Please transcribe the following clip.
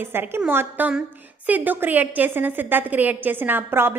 సరికి మొత్తం సిద్ధు క్రియేట్ చేసిన, సిద్ధార్థ్ క్రియేట్ చేసిన ప్రాబ్లం.